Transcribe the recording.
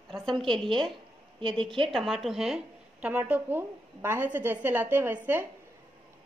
रसम के लिए ये देखिए टमाटो हैं। टमाटो को बाहर से जैसे लाते हैं वैसे।